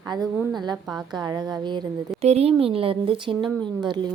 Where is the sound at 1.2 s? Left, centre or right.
Centre.